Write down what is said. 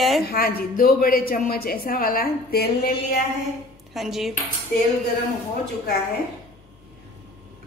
हाँ जी, 2 बड़े चम्मच ऐसा वाला तेल ले लिया है। हाँ जी, तेल गरम हो चुका है।